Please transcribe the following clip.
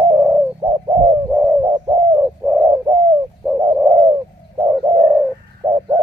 (no speech)